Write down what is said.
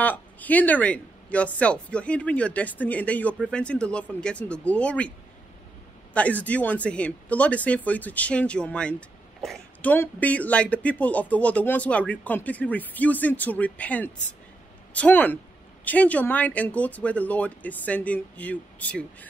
Hindering yourself. You're hindering your destiny, and then you're preventing the Lord from getting the glory that is due unto him. The Lord is saying for you to change your mind. Don't be like the people of the world, the ones who are completely refusing to repent. Turn, change your mind and go to where the Lord is sending you to.